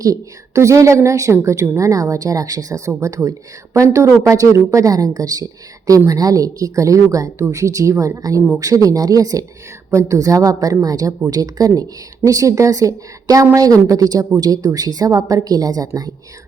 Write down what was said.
की तुझे लग्न शंखचूर्णा नावाच्या राक्षसासोबत होईल, पण तू रोपाचे रूप धारण करशील. ते म्हणाले की कलयुगात तुळशी जीवन आणि मोक्ष देणारी असेल, पण तुझा वापर माझ्या पूजेत करणे निषिद्ध असेल. त्यामुळे गणपतीच्या पूजेत तुळशीचा वापर केला जात नाही.